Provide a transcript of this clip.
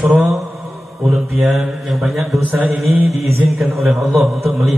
Ulun pian yang banyak dosa ini diizinkan oleh Allah untuk melihat.